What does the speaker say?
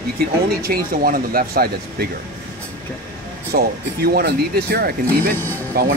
You can only change the one on the left side that's bigger. Okay. So if you want to leave this here, I can leave it. If I want